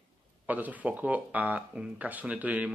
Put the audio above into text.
Ho dato fuoco a un cassonetto di